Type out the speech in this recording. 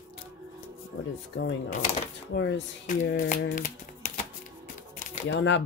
What is going on with Taurus here? Y'all not